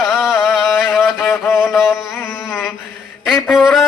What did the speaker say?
کنم.